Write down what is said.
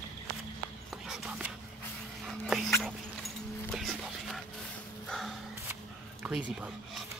Crazy puppy. Crazy puppy. Crazy puppy. Crazy pup.